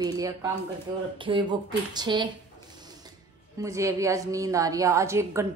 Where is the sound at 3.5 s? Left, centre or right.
Centre.